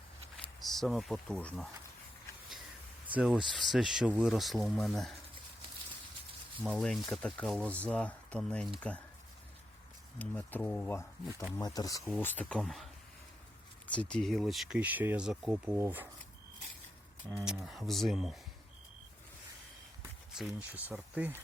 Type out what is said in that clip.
Саме потужно. Це ось все, що виросло у мене. Маленька така лоза, тоненька, метрова, ну там метр з хвостиком. Це ті гілочки, що я закопував в зиму. Це інші сорти.